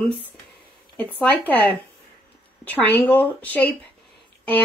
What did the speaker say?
It's like a triangle shape.